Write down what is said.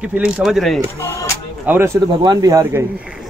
की फीलिंग समझ रहे हैं। औरत से तो भगवान भी हार गए।